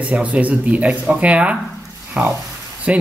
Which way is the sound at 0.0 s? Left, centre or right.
Right.